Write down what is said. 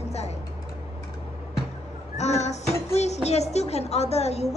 在。啊，烧龟 yes, still can order. You.